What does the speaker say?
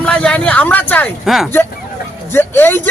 মামলায় যায়নি। আমরা চাই যে এই যে।